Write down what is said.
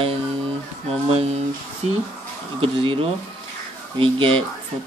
Moment C equal to 0, we get.